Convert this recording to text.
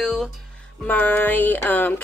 My